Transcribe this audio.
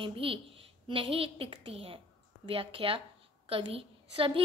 भी नहीं टिकती हैं। व्याख्या, कवि सभी।